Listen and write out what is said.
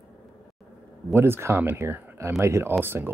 What is common here? I might hit all singles.